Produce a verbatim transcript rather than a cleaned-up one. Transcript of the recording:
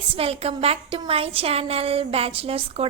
Welcome back to my channel. Bachelors.